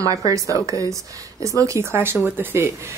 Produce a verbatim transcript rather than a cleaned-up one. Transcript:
My purse though, because it's low-key clashing with the fit.